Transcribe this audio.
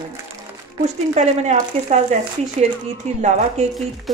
कुछ दिन पहले मैंने आपके साथ रेसिपी शेयर की थी लावा केक की, तो।